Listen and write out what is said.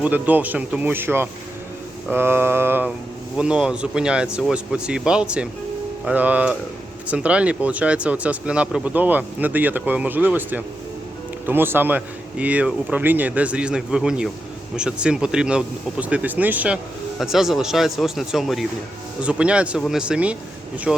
Буде довшим, тому що воно зупиняється ось по цій балці. А в центральній, виходить, оця скляна прибудова не дає такої можливості, тому саме і управління йде з різних двигунів, тому що цим потрібно опуститись нижче, а ця залишається ось на цьому рівні. Зупиняються вони самі, нічого.